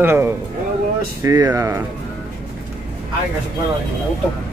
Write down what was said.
Halo. Halo, Bos. Iya. Aing nggak suka lagi tutup.